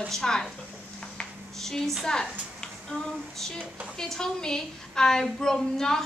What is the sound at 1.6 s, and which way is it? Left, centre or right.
A woman's voice, centre.